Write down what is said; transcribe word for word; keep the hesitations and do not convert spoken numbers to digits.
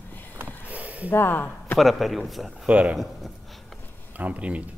Da. Fără periuță. Fără. Am primit.